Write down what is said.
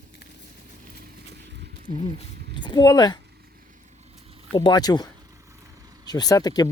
В поле побачив, що все-таки.